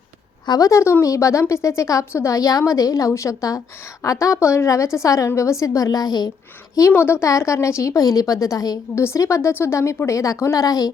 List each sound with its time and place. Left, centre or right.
0.4 s a woman's voice: left
0.7 s a woman's voice: left
6.9 s a woman's voice: left
9.0 s a woman's voice: left